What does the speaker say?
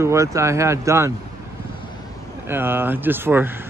What I had done just for